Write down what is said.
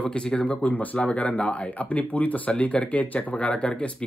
किसी किस्म का कोई मसला वगैरह ना आए। अपनी पूरी तसल्ली करके, चेक वगैरह करके।